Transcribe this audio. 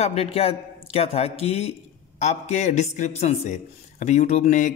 update क्या था कि आपके डिस्क्रिप्शन से अभी यूट्यूब ने एक